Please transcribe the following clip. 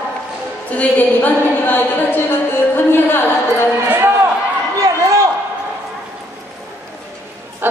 続いて2番手には池田中学神谷が上がってまいりました。